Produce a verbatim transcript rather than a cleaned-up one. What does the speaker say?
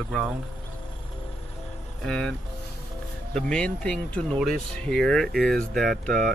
The ground. And the main thing to notice here is that uh,